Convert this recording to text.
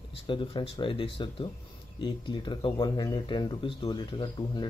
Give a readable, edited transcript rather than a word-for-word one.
इसका जो friends price देख सकते हो, 1 लीटर का 110 रुपीज़, 2 लीटर का 200।